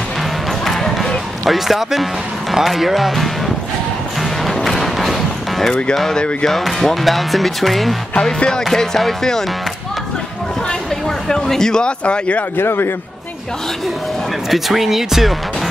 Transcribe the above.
Are you stopping? All right, you're out. There we go, there we go. One bounce in between. How we feeling, Case? How we feeling? Lost like 4 times, but you weren't filming. You lost? All right, you're out. Get over here. Thank God. It's between you two.